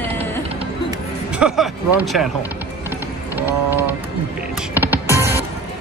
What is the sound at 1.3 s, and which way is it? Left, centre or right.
Speech, centre.